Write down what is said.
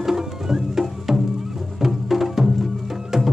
(no speech)